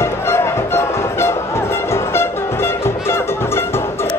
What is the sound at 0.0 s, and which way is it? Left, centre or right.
Music, left.